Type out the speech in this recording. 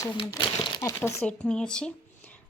মধ্যে একটা সেট নিয়েছি।